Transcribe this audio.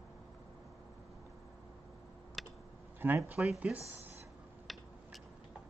Can I play this?